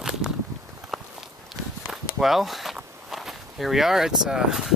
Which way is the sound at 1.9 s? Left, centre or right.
Centre.